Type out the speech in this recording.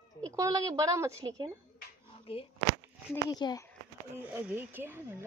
ये कोनो लगे बड़ा मछली के ना। आगे देखिए क्या है। ये क्या है?